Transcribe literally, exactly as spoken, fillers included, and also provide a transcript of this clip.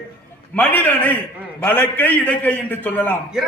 மனிதனை வலக்கை இடக்கை என்று சொல்லலாம்.